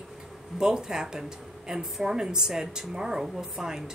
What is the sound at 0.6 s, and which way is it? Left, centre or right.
A woman's voice, centre.